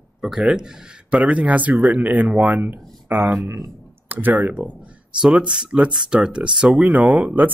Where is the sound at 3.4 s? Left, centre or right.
Right.